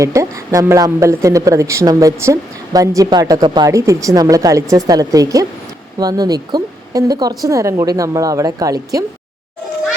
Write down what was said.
നമ്മൾ അമ്പലത്തിന് പ്രദക്ഷിണം വെച്ച് വഞ്ചിപ്പാട്ടൊക്കെ പാടി തിരിച്ച് നമ്മൾ കളിച്ച സ്ഥലത്തേക്ക് വന്ന് നിൽക്കും. എന്നിട്ട് കുറച്ച് നേരം കൂടി നമ്മൾ അവിടെ കളിക്കും.